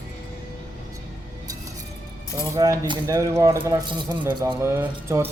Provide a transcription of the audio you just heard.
അപ്പോൾ നമുക്ക് ആൻറ്റിക്കിന്റെ ഒരുപാട് കളക്ഷൻസ് ഉണ്ട് കേട്ടോ. നമ്മൾ.